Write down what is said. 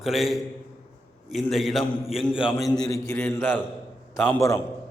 மக்களே, இந்த இடம் எங்கு அமைந்திருக்கிறேன் என்றால் தாம்பரம்.